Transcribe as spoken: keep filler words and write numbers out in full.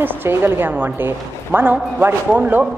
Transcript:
చేయగలిగాము అంటే మనం వాడి ఫోన్లో.